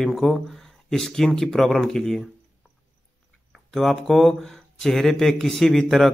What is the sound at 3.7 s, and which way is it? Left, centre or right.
Speech, centre.